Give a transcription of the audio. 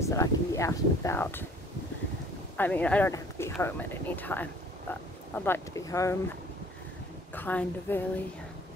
So that I can be out and about. I mean, I don't have to be home at any time, but I'd like to be home kind of early.